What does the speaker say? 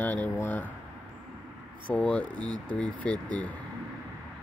91 Ford E350.